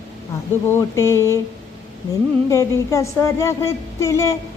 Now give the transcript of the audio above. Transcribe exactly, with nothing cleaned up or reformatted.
അതുപോട്ടെ, നിന്റെ വികസ്വരഹൃത്തിലെ.